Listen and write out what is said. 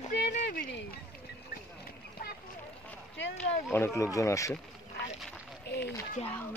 অনেক লোকজন আসে।